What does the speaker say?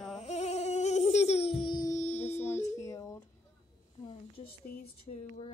This one's healed. And just these two. We're